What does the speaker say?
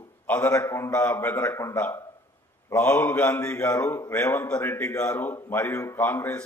అదరకుండా బెదరకుండా రాహుల్ గాంధీ గారు, రేవంత్ రెడ్డి గారు మరియు కాంగ్రెస్.